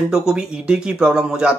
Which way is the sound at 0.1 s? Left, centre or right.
Centre.